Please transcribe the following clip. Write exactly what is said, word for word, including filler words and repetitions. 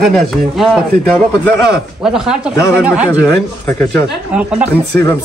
ناجي قلت لي دابا، قلت لها آه. وهذا خالتك. دابا المتابعين تكجات نسيبه.